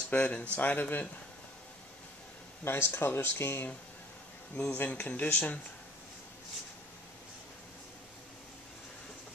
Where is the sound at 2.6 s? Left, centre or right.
Left.